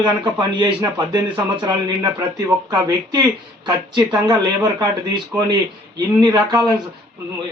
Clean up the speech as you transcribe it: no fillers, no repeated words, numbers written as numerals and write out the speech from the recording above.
కనుక పనిచేసిన 18 సంవత్సరాలు నిండిన ప్రతి ఒక్క వ్యక్తి ఖచ్చితంగా లేబర్ కార్డు తీసుకొని ఇన్ని రకాల.